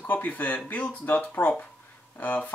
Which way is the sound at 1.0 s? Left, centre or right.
Left.